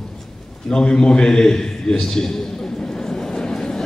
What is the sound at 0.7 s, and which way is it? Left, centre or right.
A man's voice, left.